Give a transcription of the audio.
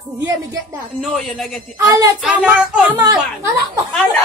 Yeah, me get that. No, you not get it. Alex and her husband. And her